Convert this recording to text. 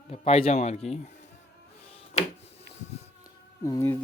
এটা পায়জামা আর কি। নিচ।